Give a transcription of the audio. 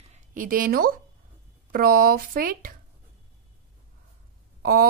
ಇದೇನು? ಪ್ರಾಫಿಟ್.